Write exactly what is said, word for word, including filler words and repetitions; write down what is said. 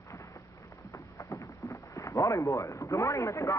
Morning, boys. Good morning, Mister